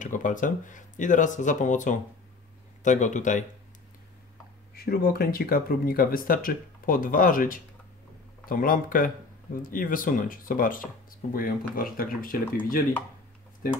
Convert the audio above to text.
Palcem. I teraz za pomocą tego tutaj śrubokręcika, próbnika wystarczy podważyć tą lampkę i wysunąć. Zobaczcie, spróbuję ją podważyć tak, żebyście lepiej widzieli. W tym